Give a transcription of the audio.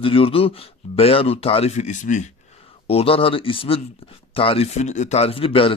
Ilgilendiriyordu? Beyanu tarifil ismi. Oradan hani ismin tarifini beyan.